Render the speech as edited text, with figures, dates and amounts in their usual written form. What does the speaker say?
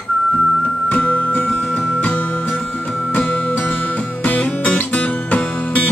(no speech)